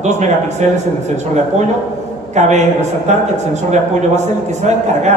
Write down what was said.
2 megapíxeles en el sensor de apoyo. Cabe resaltar que el sensor de apoyo va a ser el que se va a encargar.